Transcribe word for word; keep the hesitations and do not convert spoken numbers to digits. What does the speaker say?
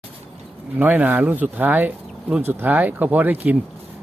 น้อยหนารุ่นสุดท้าย รุ่นสุดท้ายก็พอได้กิน